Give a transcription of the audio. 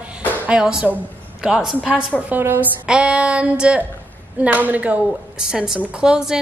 I also got some passport photos, and now I'm gonna go send some clothes in.